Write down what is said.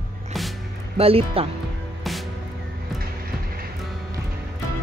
Balita.